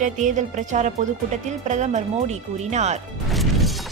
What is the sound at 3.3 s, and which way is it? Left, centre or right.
Music, centre.